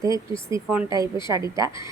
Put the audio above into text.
একটু সিফন টাইপের শাড়িটা।